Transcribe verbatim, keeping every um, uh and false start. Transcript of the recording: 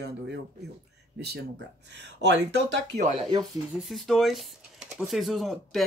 Eu, eu mexendo no gato. Olha, então tá aqui, olha, eu fiz esses dois. Vocês usam,